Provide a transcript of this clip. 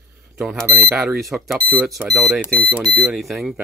Don't have any batteries hooked up to it, so I doubt anything's going to do anything.